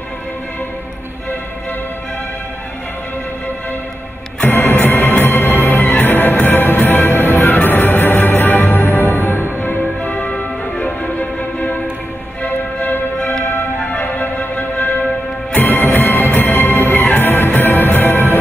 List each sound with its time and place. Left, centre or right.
4.4 s music: left
5.6 s music: left
5.9 s music: left
8.8 s music: left
9.1 s music: left
12.4 s music: left